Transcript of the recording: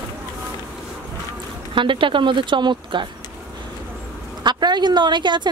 100 টাকার মধ্যে চমৎকার। আপনারা কিন্তু অনেকে আছেন।